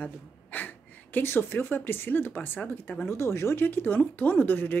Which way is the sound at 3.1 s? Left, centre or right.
Left.